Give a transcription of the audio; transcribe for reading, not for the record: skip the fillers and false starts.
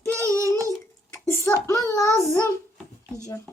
Bir elini ıslatman lazım diyeceğim.